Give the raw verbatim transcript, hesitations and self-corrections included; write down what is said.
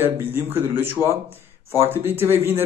Bildiğim kadarıyla şu an farklı bir ligde ve winner.